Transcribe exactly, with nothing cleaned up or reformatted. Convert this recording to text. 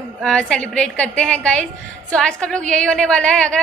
Celebrate करते हैं guys. सो आज का व्लॉग यही होने वाला है। अगर।